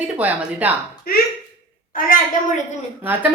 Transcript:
പോയാ മതി കേട്ടാ. അച്ഛൻ വിളിക്കുന്നു. അച്ഛൻ.